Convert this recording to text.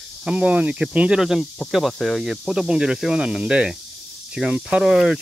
한번 이렇게 봉지를 좀 벗겨봤어요. 이게 포도 봉지를 씌워놨는데 지금 8월.